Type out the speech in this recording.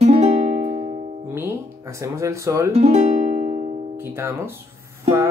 Mi, hacemos el sol, quitamos, fa.